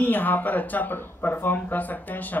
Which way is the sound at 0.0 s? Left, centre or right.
Left.